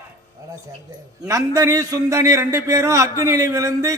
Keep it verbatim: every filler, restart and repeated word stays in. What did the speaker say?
நந்தனி சுந்தனி ரெண்டு பேரும் அக்னியில விழுந்து.